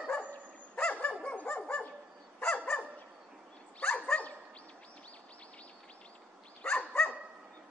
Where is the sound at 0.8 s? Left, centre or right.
Centre.